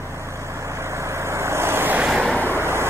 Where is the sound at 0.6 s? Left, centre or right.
Right.